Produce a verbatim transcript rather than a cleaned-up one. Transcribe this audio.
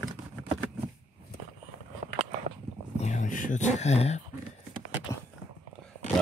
Yeah, we should have.